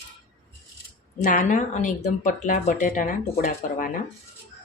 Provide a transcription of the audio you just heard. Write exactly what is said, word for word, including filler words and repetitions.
નાના અને એકદમ પતલા બટેટાના ટુકડા કરવાના.